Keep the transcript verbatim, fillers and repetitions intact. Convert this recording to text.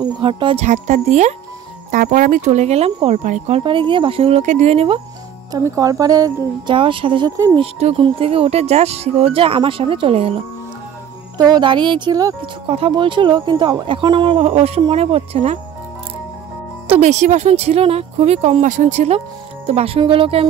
ঘরটা ঝাড়টা দিয়ে তারপর আমি চলে গেলাম কলপাড়ে। কলপাড়ে গিয়ে বাসনগুলোকে ধুয়ে নেব। তো আমি কলপাড়ে যাওয়ার সাথে সাথে মিষ্টু ঘুম থেকে উঠে যা সোজা আমার সামনে চলে গেল। তো দাঁড়িয়েছিল, কিছু কথা বলছিল, কিন্তু এখন আমার অবশ্য মনে পড়ছে না। তো বেশি বাসন ছিল না, খুবই কম বাসন ছিল। তো বাসনগুলোকে আমি